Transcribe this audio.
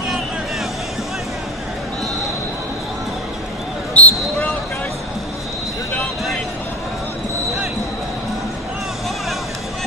We're out, guys. You're down green.